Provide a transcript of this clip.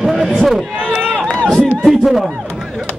Pezzo si intitola.